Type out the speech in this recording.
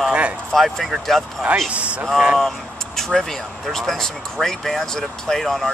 Five Finger Death Punch. Nice. Okay. Trivium. There's been some great bands that have played on our